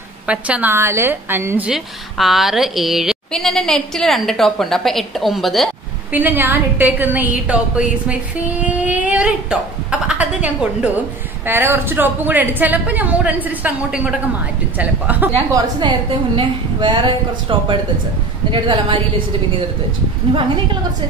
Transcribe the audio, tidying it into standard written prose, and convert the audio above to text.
പച്ച 4, 5, 6, 7. പിന്നെ എന്റെ നെറ്റിൽ 2 ടോപ്പ് ഉണ്ട്, അപ്പൊ 8, 9. പിന്നെ ഞാൻ ഇട്ടേക്കുന്ന ഈ top is my favourite top. അപ്പൊ അത് ഞാൻ കൊണ്ടുപോകും. വേറെ കുറച്ച് ടോപ്പും കൂടെ ഉണ്ട്. ചിലപ്പോ ഞാൻ മൂഡനുസരിച്ചിട്ട് അങ്ങോട്ടും ഇങ്ങോട്ടൊക്കെ മാറ്റും. ചിലപ്പോ ഞാൻ കുറച്ച് നേരത്തെ മുന്നേ വേറെ കുറച്ച് ടോപ്പ് എടുത്ത് വെച്ചു, എന്നിട്ട് ഒരു തലമാരിയിൽ വെച്ചിട്ട് പിന്നെ ഇതെടുത്ത് വെച്ചു. അപ്പൊ അങ്ങനെയൊക്കെയുള്ള കുറച്ച്.